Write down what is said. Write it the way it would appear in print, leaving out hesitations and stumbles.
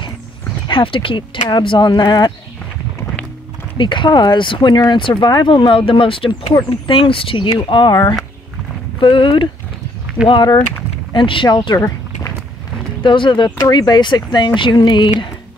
Have to keep tabs on that, because when you're in survival mode, the most important things to you are food, water, and shelter. Those are the three basic things you need.